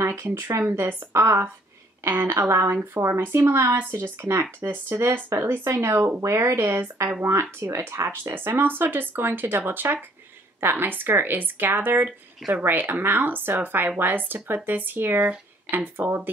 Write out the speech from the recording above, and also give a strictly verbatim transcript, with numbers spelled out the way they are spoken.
I can trim this off and allowing for my seam allowance to just connect this to this, but at least I know where it is I want to attach this. I'm also just going to double check that my skirt is gathered the right amount. So if I was to put this here and fold